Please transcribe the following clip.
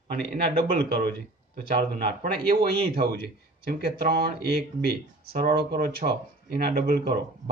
અને એના ડબલ કરો છે તો 4 દુ 8. પણ એવું અહીંયા થવું છે, જેમ કે 3 1 2, સરવાળો કરો 6, એના ડબલ કરો.